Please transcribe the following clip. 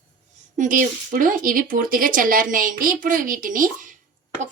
ఇంక ఇప్పుడు ఇవి పూర్తిగా చల్లారినాయండి. ఇప్పుడు వీటిని